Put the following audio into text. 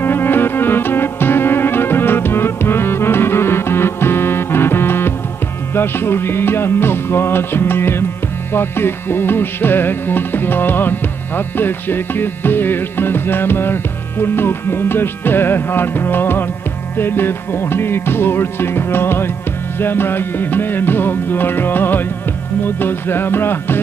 Dashuria nuk ka çmim, pak e kush e kupton, atë që ke desht me zemër, kur nuk mundesh të harron. Telefoni kur cingëroj, zemra ime nuk duroj, mu do zemra.